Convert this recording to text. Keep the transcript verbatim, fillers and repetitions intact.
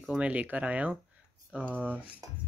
को मैं लेकर आया हूँ।